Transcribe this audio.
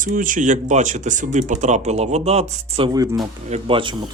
Як бачите, сюди потрапила вода, це видно, як бачимо.